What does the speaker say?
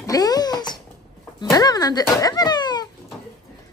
ليش؟ بلا بدنا ندق إبرة.